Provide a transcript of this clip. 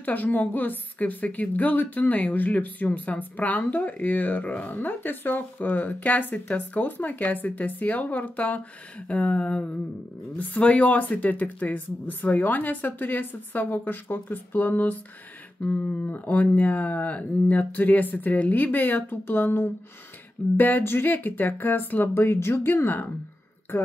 Šitas žmogus, kaip sakyt, galutinai užlips jums ant sprando ir, na, tiesiog kęsite skausmą, kęsite sielvartą, svajosite tik tais, svajonėse turėsit savo kažkokius planus, o neturėsit realybėje tų planų. Bet žiūrėkite, kas labai džiugina,